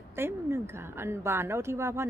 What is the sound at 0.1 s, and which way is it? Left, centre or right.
A woman's voice, centre.